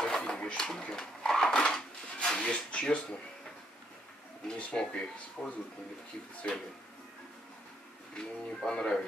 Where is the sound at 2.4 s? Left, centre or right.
Left.